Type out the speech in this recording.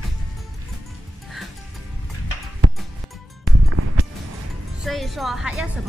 所以说，还要什么？